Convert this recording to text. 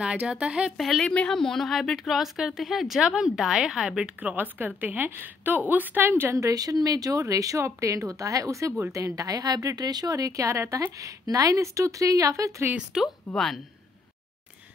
जाता है। पहले में हम मोनोहाइब्रिड क्रॉस करते हैं, जब हम die hybrid cross करते हैं तो उस टाइम जनरेशन में जो रेशो ऑब्टेन्ड होता है उसे बोलते हैं die hybrid ratio, और ये क्या रहता है 9:3 या फिर 3:1।